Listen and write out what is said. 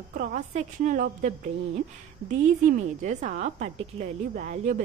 Cross-sectional of the brain, these images are particularly valuable.